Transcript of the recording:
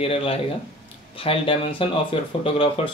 Error आएगा, file dimension of your photographer.